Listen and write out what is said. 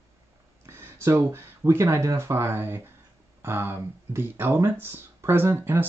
So we can identify the elements present in a